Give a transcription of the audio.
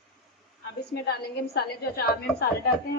अब इसमें डालेंगे मसाले, जो अचार में मसाले डालते हैं।